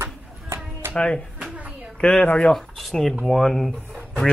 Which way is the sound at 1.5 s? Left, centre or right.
Right.